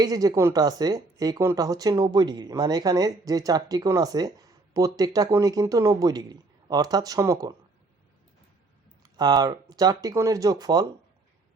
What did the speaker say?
এই যে যে কোণটা আছে, এই কোণটা হচ্ছে 90 ডিগ্রি। মানে এখানে যে চারটি কোণ আছে প্রত্যেকটা কোণই কিন্তু 90 ডিগ্রি, অর্থাৎ সমকোণ। আর চারটি কোণের যোগফল।